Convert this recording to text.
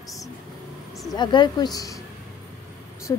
अगर कुछ।